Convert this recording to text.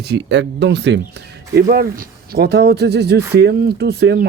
একদম সেম। এবার কথা হচ্ছে যে same to same.